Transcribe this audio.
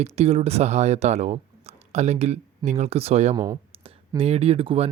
വ്യക്തികളുടെ സഹായത്താലോ അല്ലെങ്കിൽ നിങ്ങൾക്ക് സ്വയമോ നേടിയെടുക്കുവാൻ.